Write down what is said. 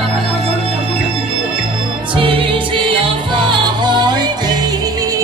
處處有花開。